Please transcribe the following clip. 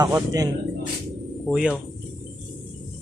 Takot din. Kuya.